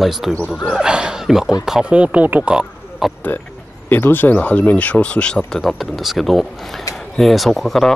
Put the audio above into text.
内図ということで、今これ多宝塔とかあって、江戸時代の初めに消失したってなってるんですけど、そこから。